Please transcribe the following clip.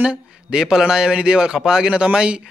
දේපල ණය වැනි දේවල් කපාගෙන තමයි.